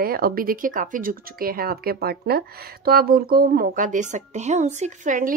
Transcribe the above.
अभी देखिए काफी झुक चुके हैं आपके पार्टनर, तो आप उनको मौका दे सकते हैं, उनसे एक फ्रेंडली।